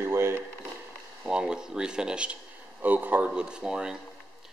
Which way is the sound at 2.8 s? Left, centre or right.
Right.